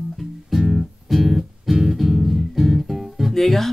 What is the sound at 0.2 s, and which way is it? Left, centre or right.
Music, centre.